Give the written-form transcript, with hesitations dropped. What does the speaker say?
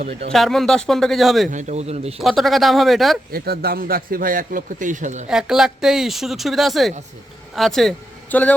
4 মণ 10-15 KG হবে। হ্যাঁ, এটা ওজন বেশি। কত টাকা দাম হবে এটার? এটার দাম রাখছি ভাই 1,23,000। 1,23,000। সুযোগ সুবিধা আছে? আছে। আছে। চলে যাবো।